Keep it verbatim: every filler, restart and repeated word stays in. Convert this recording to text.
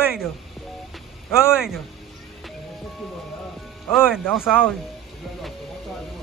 Wendel. Ô, Wendel. Ô, Wendel, dá um salve.